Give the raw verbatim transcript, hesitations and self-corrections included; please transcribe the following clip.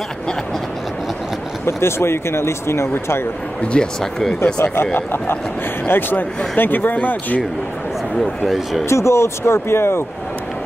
But this way you can at least, you know, retire. Yes, I could. Yes, I could. Excellent. Thank you very much. Thank you. It's a real pleasure. Two Gold Scorpio.